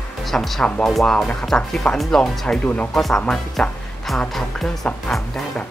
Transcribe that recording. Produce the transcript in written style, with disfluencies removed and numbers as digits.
ฉ่ำๆวาวๆนะครับจากที่ฟ้าลองใช้ดูเนาะก็สามารถที่จะทาทับเครื่องสำอางได้แบบ